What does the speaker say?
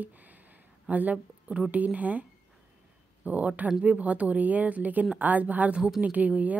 मतलब रूटीन है। तो और ठंड भी बहुत हो रही है, लेकिन आज बाहर धूप निकली हुई है।